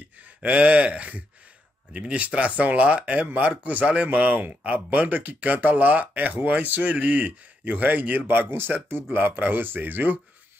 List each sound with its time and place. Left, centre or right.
0.2 s a sound: right
2.0 s speech: centre
2.2 s speech: right
8.3 s speech: right